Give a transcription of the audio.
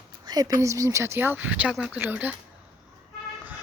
Hepiniz bizim çatıya. Çakmaklar orada.